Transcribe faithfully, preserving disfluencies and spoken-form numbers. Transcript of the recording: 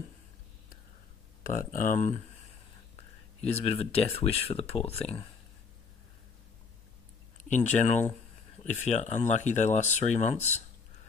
But um, it is a bit of a death wish for the poor thing. In general, if you're unlucky, they last three months.